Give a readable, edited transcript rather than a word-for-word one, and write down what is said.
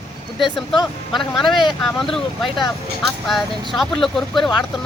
ఉద్దేశంతో మనకు మనమే ఆ మందులు బయట షాపుల్లో కొనుక్కొని వాడుతున్నాం.